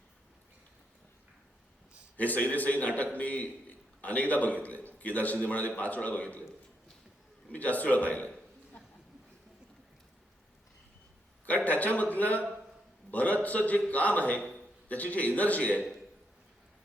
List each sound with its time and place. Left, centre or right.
2.1 s a man's voice: left
7.5 s a man's voice: left
11.4 s a man's voice: left